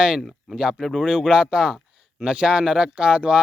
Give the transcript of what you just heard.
म्हणजे आपले डोळे उघडा आता. नशा नरक का द्वार.